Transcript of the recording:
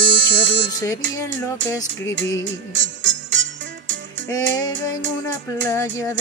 Escucha dulce bien lo que escribí. Era en una playa.